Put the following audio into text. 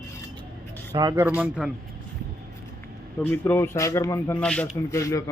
સાગર મંથન. તો મિત્રો, સાગર મંથનના દર્શન કરી લો.